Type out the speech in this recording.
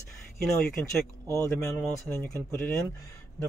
You know, you can check all the manuals and then you can put it in. The